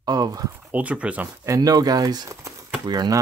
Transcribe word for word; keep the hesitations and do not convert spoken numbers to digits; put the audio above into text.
of Ultra Prism. And no, guys, we are not.